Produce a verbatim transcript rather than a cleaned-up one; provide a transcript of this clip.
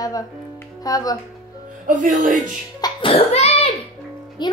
Have a, have a, A village! Bed! You